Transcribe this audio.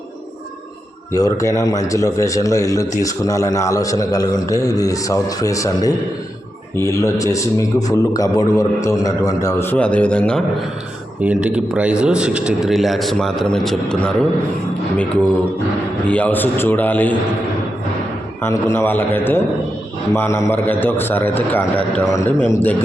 ఎవరికైనా మంచి లొకేషన్లో ఇల్లు తీసుకునాలనే ఆలోచన కలిగి ఉంటే ఇది సౌత్ ఫేస్ అండి. ఈ ఇల్లు వచ్చేసి మీకు ఫుల్ కబోర్డ్ వర్క్తో ఉన్నటువంటి హౌస్. అదేవిధంగా ఈ ఇంటికి ప్రైస్ 63 ల్యాక్స్ మాత్రమే చెప్తున్నారు. మీకు ఈ హౌస్ చూడాలి అనుకున్న వాళ్ళకైతే మా నంబర్కి అయితే ఒకసారి అయితే కాంటాక్ట్ అవ్వండి. మేము దగ్గర.